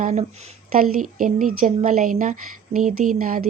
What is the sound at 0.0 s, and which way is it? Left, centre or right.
A woman's voice, right.